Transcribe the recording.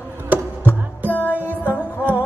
ใจสังห